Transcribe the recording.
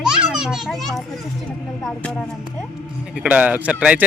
అనమాట. ఈ పార్క్ వచ్చేసి చిన్నపిల్లలతో ఆడుకోవడానికి అంటే. ఇక్కడ ఒకసారి ట్రై.